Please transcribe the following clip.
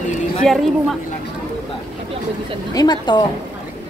9.000 ma. Ima tong.